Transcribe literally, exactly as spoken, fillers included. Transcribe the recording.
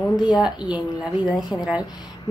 Un día y en la vida en general.